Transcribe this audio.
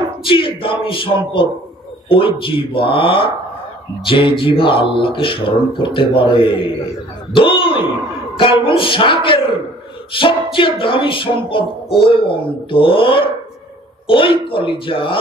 সবচেয়ে দামি সম্পদ ওই জিহ্বা, যে জিহ্বা আল্লাহকে স্মরণ করতে পারে। দুই, কালবুন শাকের, সবচেয়ে দামি সম্পদ ওই অন্তর, ওই কলিজা।